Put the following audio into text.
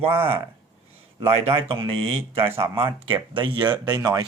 ว่ารายได้ตรงนี้จะสามารถเก็บได้เยอะได้น้อย